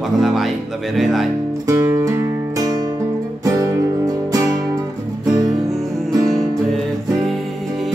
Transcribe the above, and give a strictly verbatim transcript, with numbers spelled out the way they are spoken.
Hoặc là bảy rồi về rê lại.